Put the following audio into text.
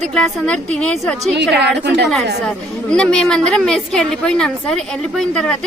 Class అందరు తినేసి వచ్చి ఇక్కడ ఆడుకుంటున్నారు సార్. నిన్న మేమందరం మెస్కి వెళ్ళిపోయినాం సార్. వెళ్ళిపోయిన తర్వాత.